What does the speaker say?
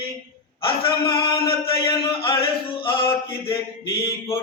ಅಸಮಾನತೆಯನ್ನು ಅಳೆಸು ಹಾಕಿದೆ ನೀ.